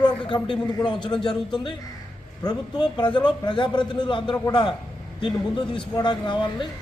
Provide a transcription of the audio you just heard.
వర్గ కమిటీ ముందు కూడా ఉంచడం జరుగుతుంది. ప్రభుత్వం, ప్రజలు, ప్రజాప్రతినిధులు అందరూ కూడా దీన్ని ముందుకు తీసుకోవడానికి రావాలని.